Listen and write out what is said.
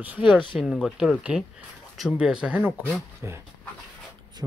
수리할 수 있는 것들을 이렇게 준비해서 해놓고요. 예.